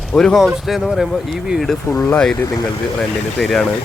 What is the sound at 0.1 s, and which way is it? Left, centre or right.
Speech, centre.